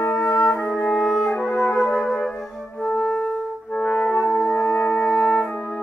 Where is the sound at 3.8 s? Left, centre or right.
Left.